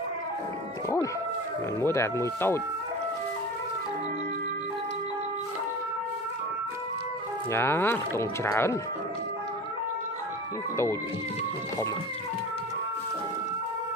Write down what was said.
អូនមួយតែមួយតូចយ៉ាខ្ទង់ច្រើនតូចធំ។